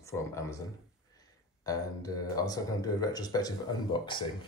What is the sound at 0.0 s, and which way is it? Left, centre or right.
Speech, centre.